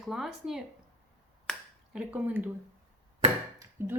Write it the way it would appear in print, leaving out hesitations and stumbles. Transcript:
Класні. Рекомендую. Іду.